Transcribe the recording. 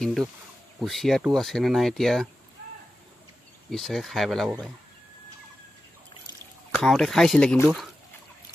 কিন্তু কুচিয়াটো আছেনে নাই এতিয়া, ই চাগে খাই পেলাব পাৰে। খাওঁতে খাইছিলে কিন্তু।